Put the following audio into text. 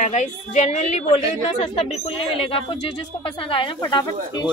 Guys genuinely बोल रही हूँ, इतना सस्ता बिल्कुल नहीं मिलेगा आपको। जिस जिसको पसंद आए ना फटाफट।